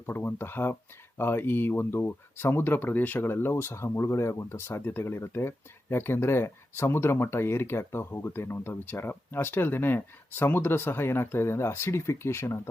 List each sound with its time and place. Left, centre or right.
0.0 s speech: left